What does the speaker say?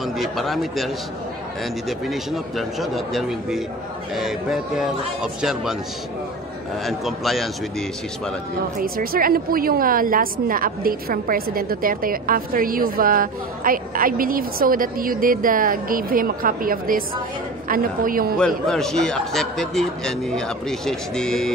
On the parameters and the definition of terms so that there will be a better observance and compliance with the ceasefire agreement. Okay, sir. Sir, ano po yung last na update from President Duterte after you've, I believe so that you did give him a copy of this. Ano po yung... Well, she accepted it and he appreciates the